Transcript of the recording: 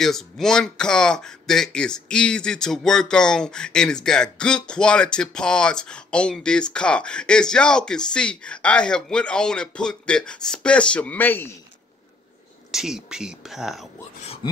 Is one car that is easy to work on and it's got good quality parts on this car. As y'all can see, I have went on and put the special made TPPower.